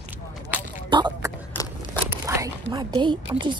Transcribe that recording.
Fuck. Like, my date, I'm just